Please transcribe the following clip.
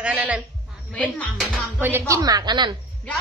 ອັນນັ້ນ ເພິ່ນຢາກກິນໝາກອັນນັ້ນ.